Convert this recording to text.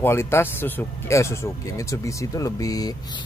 Kualitas Suzuki, Mitsubishi itu lebih